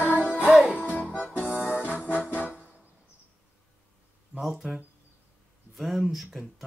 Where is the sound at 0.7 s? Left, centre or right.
Left.